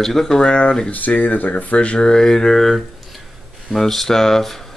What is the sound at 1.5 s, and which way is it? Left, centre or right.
Speech, left.